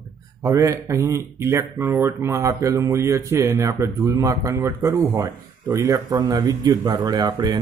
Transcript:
હવે અહીં ઇલેક્ટ્રોન વોલ્ટમાં આપેલું મૂલ્ય છે, એને આપણે જૂલમાં કન્વર્ટ કરવું હોય તો ઇલેક્ટ્રોનના વિદ્યુત ભાર વડે આપણે.